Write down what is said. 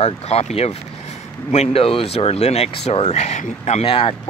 Hard copy of Windows or Linux or a Mac.